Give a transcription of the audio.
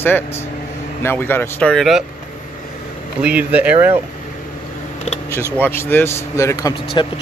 Set. Now we got to start it up, bleed the air out. Just watch this, let it come to temperature.